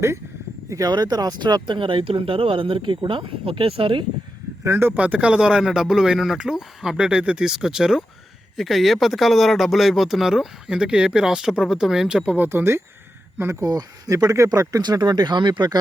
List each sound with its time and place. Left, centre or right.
0.9 s speech: right
4.6 s speech: right
4.9 s speech: centre
12.5 s speech: right
13.7 s speech: right
14.8 s speech: right